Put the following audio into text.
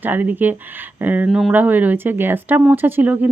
চারিদিকে নোংরা হয়ে রয়েছে। গ্যাসটা মোছা ছিল, কিন্তু।